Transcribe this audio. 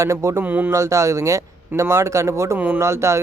கன்று போட்டு 3 நாள் தான் ஆகுதுங்க. இந்த மாடு கன்று போட்டு 3 நாள் தான் ஆகுது.